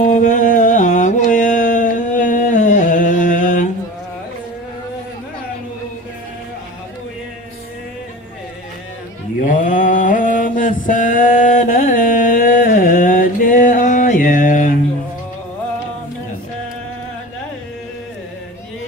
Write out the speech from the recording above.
በአቡየ። ዮምሰ ለሊአየ።